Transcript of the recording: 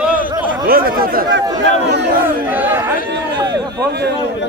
Bo'ldi, to'xtat.